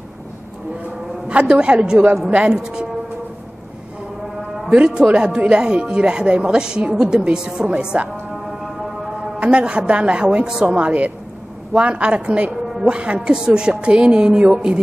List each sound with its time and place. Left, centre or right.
1.2 s speech: right
4.7 s speech: centre
8.6 s music: centre
9.4 s speech: right
10.9 s speech: right